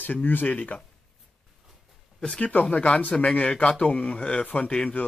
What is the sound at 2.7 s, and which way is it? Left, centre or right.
Speech, left.